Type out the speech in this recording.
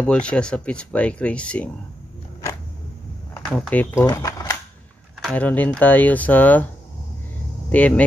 Siya sa pitch bike racing. Okay po. Mayroon din tayo sa TMX.